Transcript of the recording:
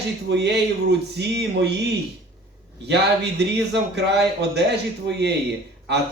Твоєї в руці моїй. Я відрізав край одежі твоєї, а